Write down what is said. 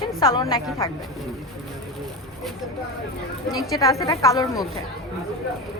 সালোয়ার নাকি থাকবে। নেক্সট যেটা আছে এটা কালোর মধ্যে।